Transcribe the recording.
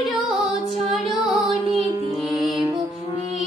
চরণে দেব।